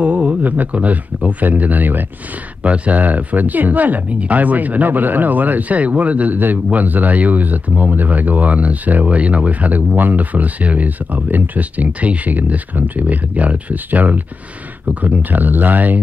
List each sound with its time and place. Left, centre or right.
0.0 s speech: right
2.6 s speech: right